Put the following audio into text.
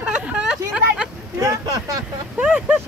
She's like,